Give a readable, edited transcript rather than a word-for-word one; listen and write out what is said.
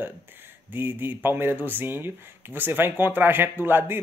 De Palmeira dos Índios, que você vai encontrar a gente do lado.